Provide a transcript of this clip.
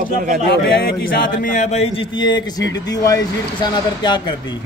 अब एक ही आदमी है भाई, जिसकी एक सीट दी, वही सीट किसाना तर त्याग कर दी।